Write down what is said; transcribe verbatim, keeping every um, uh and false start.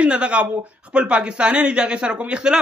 نه دغه خپل پاکستانیان دي، هغې سره کوم اختلاف.